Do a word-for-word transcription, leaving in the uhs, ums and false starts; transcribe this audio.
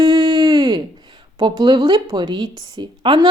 Попливли по річці, а на